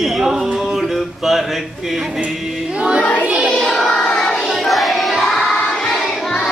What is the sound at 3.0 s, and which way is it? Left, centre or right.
Child singing, left.